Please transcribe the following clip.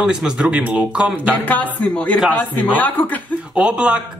Krenuli smo s drugim lookom. Jer kasnimo, jako kasnimo. Oblak.